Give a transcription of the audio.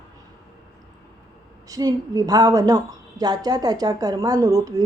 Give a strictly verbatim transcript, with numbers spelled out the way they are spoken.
श्री विभावन. ज्याच्या त्याच्या कर्मानुरूप.